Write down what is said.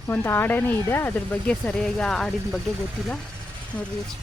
ಒಂದು ಆಡೇನೇ ಇದೆ. ಅದ್ರ ಬಗ್ಗೆ ಸರಿಯಾಗಿ ಆಡಿನ ಬಗ್ಗೆ ಗೊತ್ತಿಲ್ಲ. ನೋಡ್ರಿ.